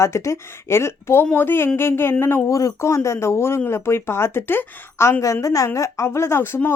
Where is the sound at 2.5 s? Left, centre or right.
Left.